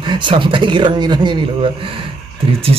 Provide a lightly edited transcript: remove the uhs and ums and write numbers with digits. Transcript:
Sampai ireng-ireng ini loh. Driji.